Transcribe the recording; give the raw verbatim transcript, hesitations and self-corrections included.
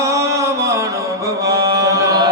मानोभवा.